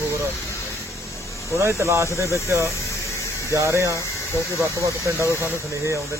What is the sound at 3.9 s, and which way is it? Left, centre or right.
Speech, left.